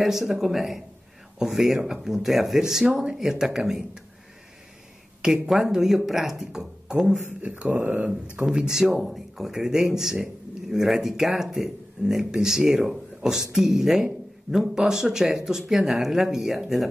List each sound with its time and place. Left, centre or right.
0.0 s speech: centre
5.5 s speech: centre
7.4 s a sound: right
7.7 s speech: right
8.5 s speech: centre